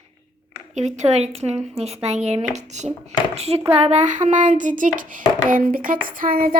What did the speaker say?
Evet öğretmenim. Neyse ben yerime geçeyim. Çocuklar, ben hemencecik birkaç tane daha.